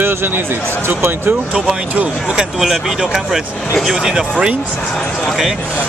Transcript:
Version is it? 2.2? 2.2. We can do the video conference using the frame. Okay.